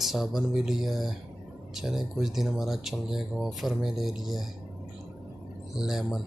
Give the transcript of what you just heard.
साबुन भी लिया है, चलें कुछ दिन हमारा चल जाएगा, ऑफ़र में ले लिया है। लेमन।